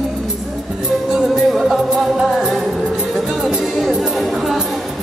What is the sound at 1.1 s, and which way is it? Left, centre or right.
Music, centre.